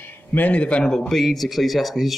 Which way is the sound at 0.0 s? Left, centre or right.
Left.